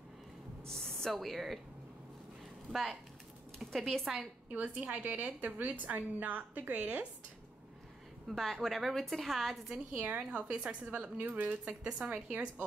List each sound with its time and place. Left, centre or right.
0.7 s speech: centre
2.7 s a woman's voice: centre
4.0 s a woman's voice: centre
4.5 s a woman's voice: right
8.4 s a woman's voice: centre
9.9 s speech: right
11.0 s a woman's voice: right
11.6 s speech: right